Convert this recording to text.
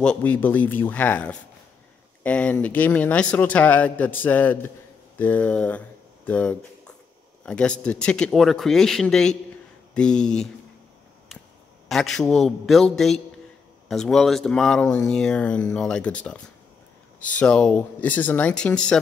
What we believe you have. And it gave me a nice little tag that said the I guess the ticket order creation date, the actual build date, as well as the model and year and all that good stuff. So this is a 1970.